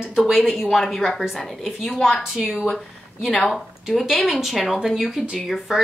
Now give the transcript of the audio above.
The way that you want to be represented. If you want to, you know, do a gaming channel, then you could do your first.